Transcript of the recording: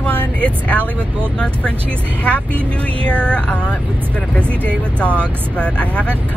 Everyone, it's Allie with Bold North Frenchies. Happy New Year. It's been a busy day with dogs, but I haven't come